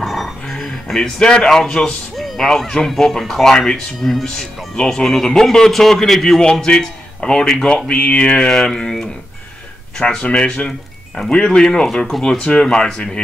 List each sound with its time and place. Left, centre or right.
0.0 s music: centre
2.1 s speech: centre